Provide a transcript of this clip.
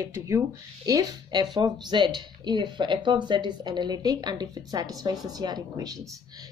To u if f of z is analytic and if it satisfies the CR equations.